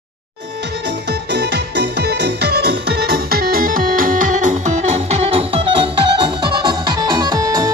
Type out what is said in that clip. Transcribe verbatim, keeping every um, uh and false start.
(no speech)